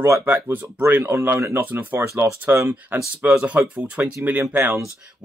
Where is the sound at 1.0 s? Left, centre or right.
Right.